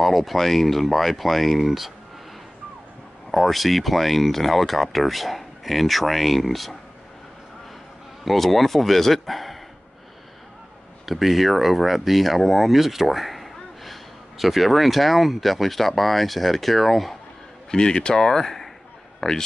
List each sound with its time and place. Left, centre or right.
0.0 s speech: centre
3.3 s speech: centre
8.3 s speech: centre
11.1 s speech: centre
17.6 s speech: left
18.2 s speech: centre
19.2 s speech: left